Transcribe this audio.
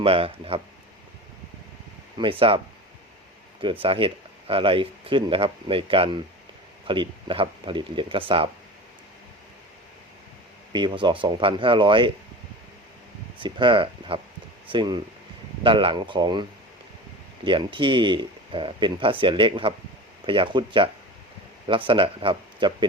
มานะครับ ไม่ทราบ เกิดสาเหตุอะไรขึ้นนะครับ ในการ ผลิตนะครับ ผลิตเหรียญกระสาบ ปีพศ 2515 นะครับ ซึ่ง ด้านหลังของ เหรียญที่เป็นพระเศียรเล็กนะครับพญาครุฑจะ ลักษณะนะครับจะเป็น